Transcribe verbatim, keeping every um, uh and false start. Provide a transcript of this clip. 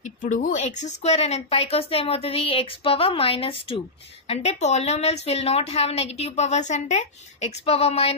ఇప్పుడు X square అనేది పైకి వస్తే ఏమవుతుంది? X power minus two. అంటే polynomials will not have negative powers అంటే X power minus.